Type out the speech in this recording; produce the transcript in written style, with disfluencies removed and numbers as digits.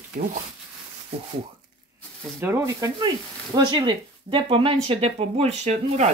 Ух, ух, ух. Здорові, ну і ложили де поменше, де побольше, ну.